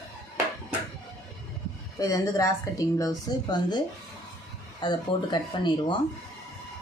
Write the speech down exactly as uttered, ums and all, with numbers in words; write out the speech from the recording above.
இப்போ இது வந்து cross cutting blouse. இப்போ வந்து அதை போட்டு கட் பண்ணிடுவோம்.